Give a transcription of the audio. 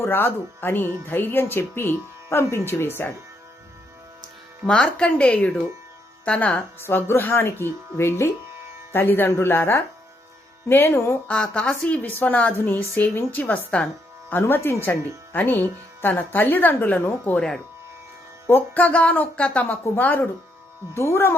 రాదు అని ధైర్యం చెప్పి పంపించివేశాడు. మార్కండేయుడు తన స్వగృహానికి వెళ్ళి, తల్లిదండ్రులారా, నేను ఆ కాశీ విశ్వనాథుని సేవించి వస్తాను, అనుమతించండి అని తన తల్లిదండ్రులను కోరాడు. ఒక్కగానొక్క తమ కుమారుడు దూరం.